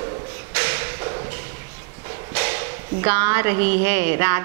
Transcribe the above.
गा रही है।